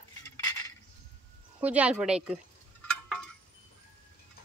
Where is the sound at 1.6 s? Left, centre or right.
Centre.